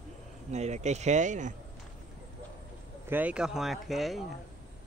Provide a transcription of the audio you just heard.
Này là cây khế nè. Khế có hoa khế nè.